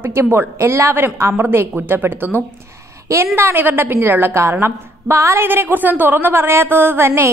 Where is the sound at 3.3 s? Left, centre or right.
Right.